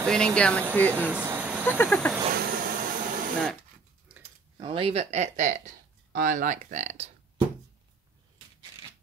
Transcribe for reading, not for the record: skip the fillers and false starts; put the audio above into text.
Burning down the curtains. No. I'll leave it at that. I like that.